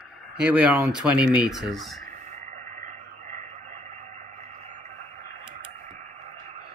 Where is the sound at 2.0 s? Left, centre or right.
Right.